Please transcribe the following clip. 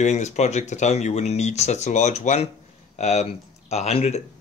Doing this project at home, you wouldn't need such a large one. 100